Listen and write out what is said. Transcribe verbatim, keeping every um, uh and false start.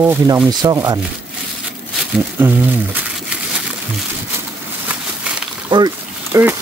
พี่น้องมีซ่องอัน อืม เอ้ยเอ้ย